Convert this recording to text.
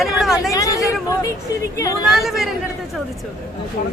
ഇവിടെ വന്നതിന് ശേഷം ഒരു മൂന്നാല് പേര് എന്റെ അടുത്ത് ചോദിച്ചു.